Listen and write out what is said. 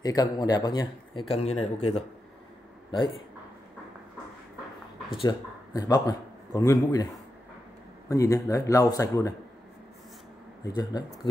Cái căng cũng còn đẹp bác nhé. Cái căng như này ok rồi. Đấy. Được chưa? Này, bóc này, còn nguyên bụi này. Bác nhìn nhé, đấy, lau sạch luôn này. Thấy chưa? Đấy.